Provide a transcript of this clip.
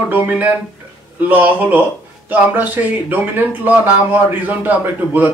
Dominant ল হলো, তো আমরা সেই ডমিন্যান্ট ল নাম হওয়ার রিজনটা আমরা একটু বোঝার।